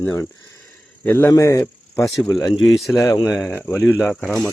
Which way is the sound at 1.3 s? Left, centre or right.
Left.